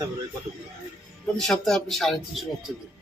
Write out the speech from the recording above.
প্রতি সপ্তাহে আপনি 350 বাচ্চা দেন।